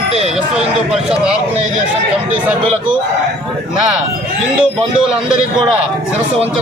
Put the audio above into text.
విశ్వ Hindu Parishad organisation committee సభ్యులకు, నా హిందూ బంధువులందరికీ కూడా శిరస్సు వంచి.